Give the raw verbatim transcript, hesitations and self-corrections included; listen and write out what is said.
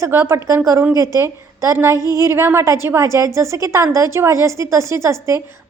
सगळं पटकन करून घेते. तर ना ही हिरव्या माठाची भाजी आहे, जसं की तांदळाची भाजी असते तशीच असते.